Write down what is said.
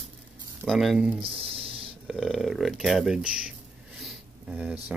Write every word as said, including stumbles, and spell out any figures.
Lemons, uh, red cabbage, uh, some.